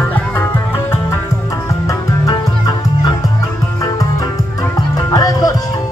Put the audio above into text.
Allez, coach.